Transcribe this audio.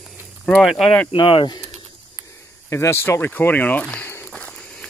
Right, I don't know if that's stopped recording or not.